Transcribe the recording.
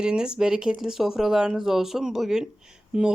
Bereketli sofralarınız olsun. Bugün